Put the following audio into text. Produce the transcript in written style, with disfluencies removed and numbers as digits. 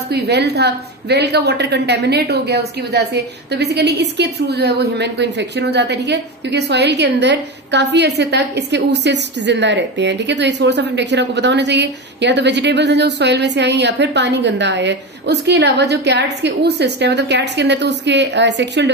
कोई वेल था, वेल का वाटर कंटेमिनेट हो गया उसकी वजह से, तो बेसिकली इसके थ्रू जो है वो ह्यूमन को इन्फेक्शन हो जाता है, ठीक है, क्योंकि सॉइल के अंदर काफी अरसे तक इसके ऊसिस्ट जिंदा रहते हैं, ठीक है। तो ये source of infection आपको पता होना चाहिए, या तो वेजिटेबल्स हैं जो सॉइल में से आई या फिर पानी गंदा आया है। उसके अलावा जो कैट्स के ऊसिस्ट है, मतलब कैट्स के अंदर तो उसके सेक्सुअल